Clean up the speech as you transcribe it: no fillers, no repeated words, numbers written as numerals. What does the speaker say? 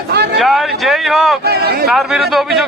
যার যেই হোক তার বিরুদ্ধে অভিযোগ।